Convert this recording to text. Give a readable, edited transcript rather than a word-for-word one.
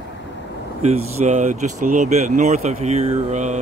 Is just a little bit north of here.